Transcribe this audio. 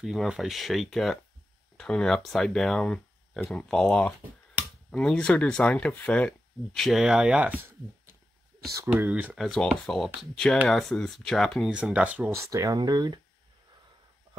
Even if I shake it, turn it upside down, it doesn't fall off. And these are designed to fit JIS screws as well as Phillips. JIS is Japanese Industrial Standard.